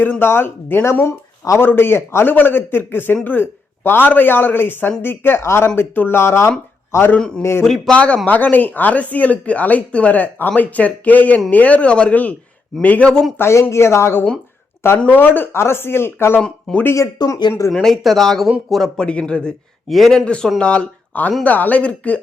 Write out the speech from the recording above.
இருந்தால் தினமும் அவருடைய அலுவலகத்திற்கு சென்று பார்வையாளர்களை சந்திக்க ஆரம்பித்துள்ளாராம் அருண் நேரு. குறிப்பாக மகனை அரசியலுக்கு அழைத்து வர அமைச்சர் KN Nehru அவர்கள் மிகவும் தயங்கியதாகவும் தன்னோடு அரசியல் களம் முடியட்டும் என்று நினைத்ததாகவும் கூறப்படுகின்றது. ஏனென்று சொன்னால் அந்த அளவிற்கு